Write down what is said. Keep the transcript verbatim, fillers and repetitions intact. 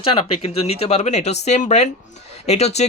চান, আপনি কিন্তু নিতে পারবেন। এটা সেম ব্র্যান্ড, এটা হচ্ছে।